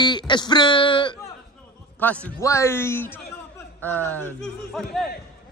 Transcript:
It's through. Passes wide. And.